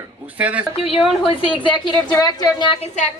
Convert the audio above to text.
Ustedes. Yoon, who is the executive director of NAKASEC.